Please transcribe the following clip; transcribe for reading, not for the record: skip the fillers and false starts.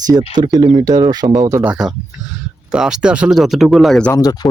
76 kilometre সম্ভবত ঢাকা। তো আসতে আসলে যতটুকু লাগে যানজট।